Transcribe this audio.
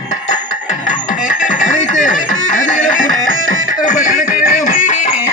அனைத்து நதிகளும் கடற்கரையும்.